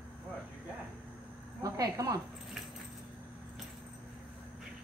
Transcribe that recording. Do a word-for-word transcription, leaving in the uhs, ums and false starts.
What? You got it. Okay, come on.